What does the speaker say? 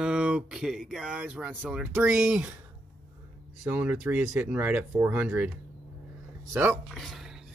Okay, guys, we're on cylinder 3. Cylinder 3 is hitting right at 400. So,